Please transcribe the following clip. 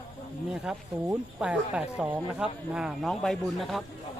นี่ครับ 0882 นะครับน้องใบบุญนะครับ